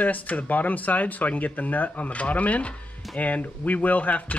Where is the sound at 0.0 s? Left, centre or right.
Left.